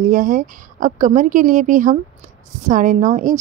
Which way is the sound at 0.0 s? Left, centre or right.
Right.